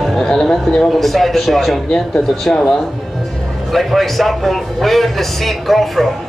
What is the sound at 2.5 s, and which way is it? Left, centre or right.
Speech, centre.